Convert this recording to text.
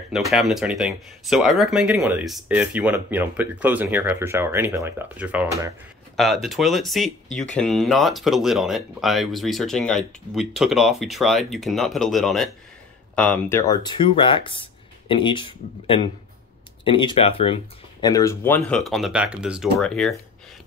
No cabinets or anything. So I would recommend getting one of these if you want to, you know, put your clothes in here for after shower or anything like that. Put your phone on there. The toilet seat, you cannot put a lid on it. I was researching, we took it off, we tried, you cannot put a lid on it. There are two racks in each bathroom, and there is one hook on the back of this door right here.